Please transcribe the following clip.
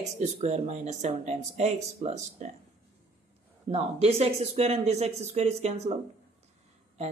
X square minus 7 times x plus 10. Now this x square and this x square is cancelled out, and